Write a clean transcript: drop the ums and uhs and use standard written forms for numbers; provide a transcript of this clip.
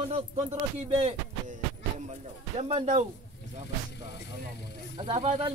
Kontoro ki be. Demba Ndaw. Demba Ndaw. Asa fa.